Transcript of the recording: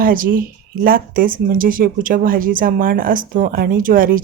भाजी लागतेच, म्हणजे शेपूच्या भाजीचा मान असतो आणि ज्वारी.